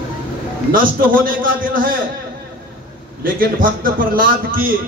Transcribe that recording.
नष्ट होने का दिन है, लेकिन भक्त प्रहलाद की।